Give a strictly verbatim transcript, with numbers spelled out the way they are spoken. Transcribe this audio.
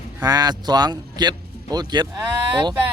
ห้าสองเจ็ดโอ้เจ็ดโอ้